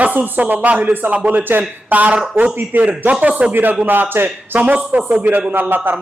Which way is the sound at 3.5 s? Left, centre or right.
Right.